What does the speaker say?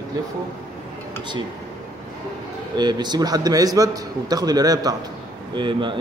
بتلفه وتسيبه، بتسيبه لحد ما يثبت وبتاخد القراية بتاعته.